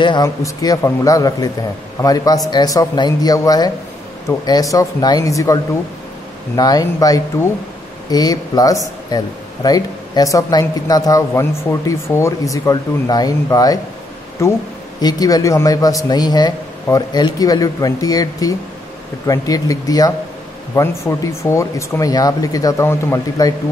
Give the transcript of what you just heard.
हम उसके फार्मूला रख लेते हैं। हमारे पास S of 9 दिया हुआ है, तो S of 9 is equal to 9 by 2 A plus L, right. S of 9 कितना था, 144 is equal to 9 by 2। A की वैल्यू हमारे पास नहीं है और L की वैल्यू 28 थी तो 28 लिख दिया। 144 इसको मैं यहाँ पे लेके जाता हूँ तो मल्टीप्लाई 2।